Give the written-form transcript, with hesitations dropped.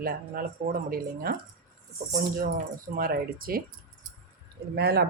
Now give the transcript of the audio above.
அதனால் போட முடியலைங்க. இப்போ கொஞ்சம் சுமார் ஆயிடுச்சு. இது மேலே.